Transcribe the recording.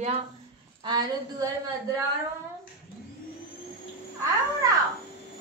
الان دوباره مدرارم. اورا.